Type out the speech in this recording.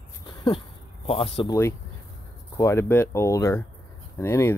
Possibly quite a bit older than any of